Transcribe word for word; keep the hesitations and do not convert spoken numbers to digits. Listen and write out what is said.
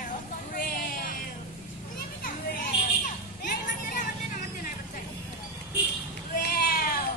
नहीं, मत देना, मत देना, मत देना बच्चा।